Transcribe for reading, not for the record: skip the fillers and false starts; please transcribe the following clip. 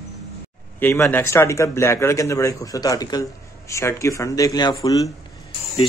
यही मैं next article black colour के अंदर बड़ा खूबसूरत आर्टिकल। शर्ट की फ्रंट देख लें आप, फुल।